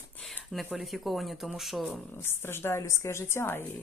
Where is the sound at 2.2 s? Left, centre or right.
Left.